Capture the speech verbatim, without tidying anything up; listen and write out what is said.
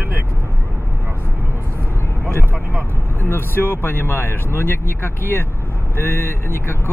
Диалект такой. Раз, ну, можно понимать. Ну, все понимаешь, но ни, никакие, э, никакой.